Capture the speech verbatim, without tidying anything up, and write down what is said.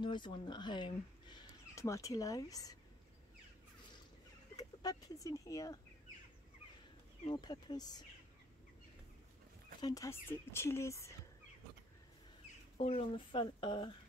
There is one at home. Tomatillos. Look at the peppers in here. More peppers. Fantastic chilies. All along the front are